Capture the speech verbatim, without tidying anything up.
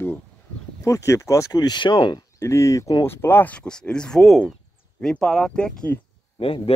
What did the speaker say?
Por quê? Por causa que o lixão, ele com os plásticos, eles voam, vem parar até aqui, né?